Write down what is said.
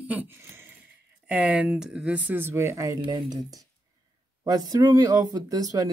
And this is where I landed. What threw me off with this one